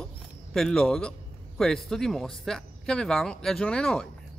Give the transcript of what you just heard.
Per loro questo dimostra che avevamo ragione noi.